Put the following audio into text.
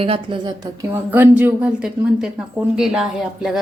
घातलं जातं किंवा गणजीव घालतात म्हणतात ना, कोण गेला आहे आपल्या.